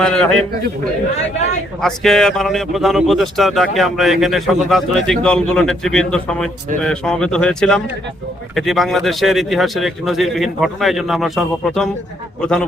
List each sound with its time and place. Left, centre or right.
0.0 s a man's voice: centre
1.8 s a man's voice: centre